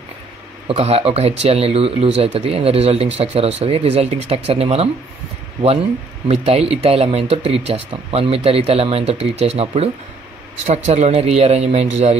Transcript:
ఒక హెచ్సిఎల్ని లూజ్ అవుతుంది and resulting structure వస్తుంది. రిజల్టింగ్ స్ట్రక్చర్ని మనం 1 మిథైల్ ఇథైల్ అమైన్తో ట్రీట్ చేస్తాం. 1 మిథైల్ ఇథైల్ అమైన్తో ట్రీట్ చేసినప్పుడు స్ట్రక్చర్లోనే రీఅరేంజ్మెంట్స్ జరిగి.